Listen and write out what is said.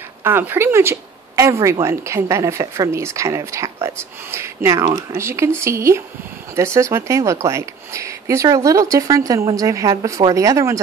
Pretty much everyone can benefit from these kind of tablets. Now, as you can see, this is what they look like. These are a little different than ones I've had before. The other ones